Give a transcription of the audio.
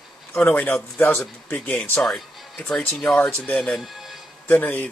Oh, no, wait, no, that was a big gain, sorry. For 18 yards, and then a